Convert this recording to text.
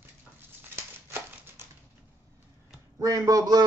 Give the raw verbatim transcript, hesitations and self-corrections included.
Rainbow Blue.